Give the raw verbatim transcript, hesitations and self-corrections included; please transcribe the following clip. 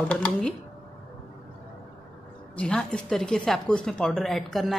Powder लूँगी। जी हाँ, इस तरीके से आपको इसमें पाउडर ऐड करना है।